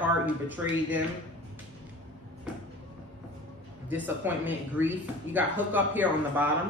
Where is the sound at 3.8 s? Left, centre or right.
Centre.